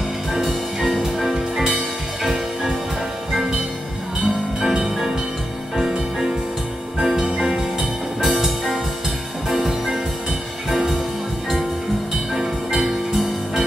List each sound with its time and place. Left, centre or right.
0.3 s music: centre
4.6 s music: centre
7.3 s music: centre
13.1 s music: centre